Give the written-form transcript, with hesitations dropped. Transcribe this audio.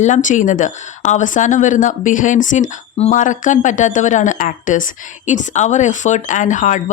എല്ലാം ചെയ്യുന്നത്. അവസാനം വരുന്ന ബിഹൈൻഡ് സീൻ മറക്കാൻ പറ്റാത്തവരാണ് actors. It's our effort and hard.